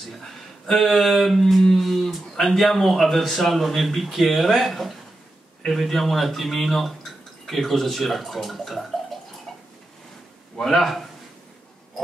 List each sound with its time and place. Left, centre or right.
0.2 s speech: centre
10.6 s speech: centre